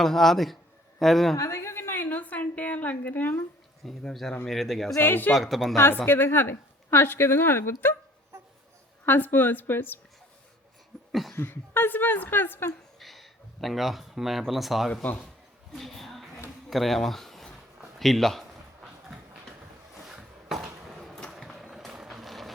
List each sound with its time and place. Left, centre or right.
0.0 s a woman's voice: centre
1.4 s a sound: left
4.1 s speech: centre
4.9 s speech: left
5.3 s speech: centre
6.1 s speech: left
9.0 s speech: left
11.1 s a sound: centre
11.3 s speech: left
13.0 s speech: centre
18.0 s a sound: centre
19.9 s a sound: centre
21.3 s vehicle: centre